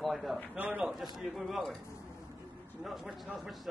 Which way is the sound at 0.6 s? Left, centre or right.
Right.